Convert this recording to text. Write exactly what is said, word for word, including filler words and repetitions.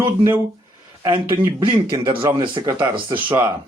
Оприлюднив Ентоні Блінкен, державний секретар С Ш А.